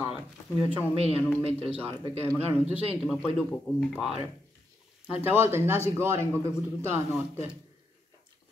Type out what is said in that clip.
Quindi facciamo bene a non mettere sale, perché magari non si sente, ma poi dopo compare. L'altra volta il nasi goreng ho bevuto tutta la notte.